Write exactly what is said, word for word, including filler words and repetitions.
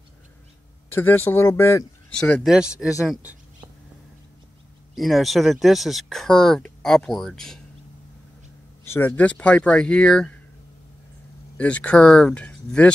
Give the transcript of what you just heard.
to this a little bit so that this isn't, you know, so that this is curved upwards. So that this pipe right here is curved this